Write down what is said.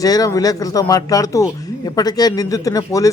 జయరాం విలేకరులతో మాట్లాడుతూ ఇప్పటికే నిందితుడిని పోలీసులు.